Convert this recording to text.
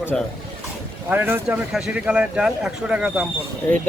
আচ্ছা। আর এটা হচ্ছে আপনার খেসারি কালারের ডাল, 100 টাকা দাম পড়বে। এই।